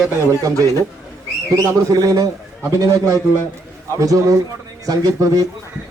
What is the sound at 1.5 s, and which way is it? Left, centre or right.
Speech, right.